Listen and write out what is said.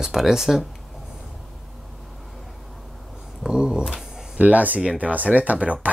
¿Os parece? La siguiente va a ser esta, pero